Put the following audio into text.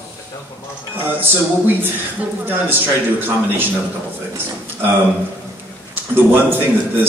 So what we've done is try to do a combination of a couple things. The one thing that this